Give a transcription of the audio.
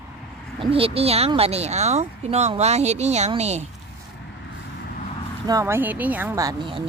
มันเห็ดอีหยังบัดนี้ เอ้า พี่น้องว่าเห็ดอีหยังนี่ พี่น้องว่าเห็ดอีหยังบัดนี้ อัน